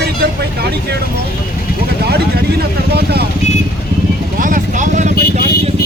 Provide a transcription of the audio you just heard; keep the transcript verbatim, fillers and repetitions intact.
ఇద్దరిపై దాడి చేయడము, ఒక దాడి జరిగిన తర్వాత వాళ్ళ స్థావరాలపై దాడి చేసి.